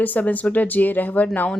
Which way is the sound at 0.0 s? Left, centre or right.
Left.